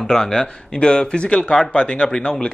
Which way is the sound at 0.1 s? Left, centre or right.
Centre.